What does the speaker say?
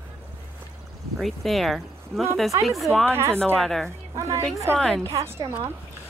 Right there. Look at those big swans in the water. Look at the big swans. Caster, Mom.